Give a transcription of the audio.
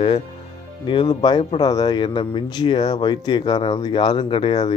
நீ வந்து பயப்படாத, என்னை மிஞ்சிய வைத்தியக்காரன் வந்து யாரும் கிடையாது.